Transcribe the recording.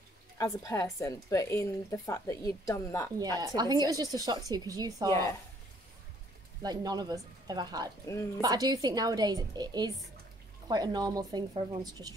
As a person, but in the fact that you'd done that activity. I think it was just a shock to you because you thought like none of us ever had. But I do think nowadays it is quite a normal thing for everyone to just